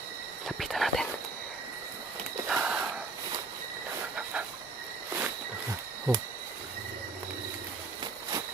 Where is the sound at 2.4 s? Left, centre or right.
Centre.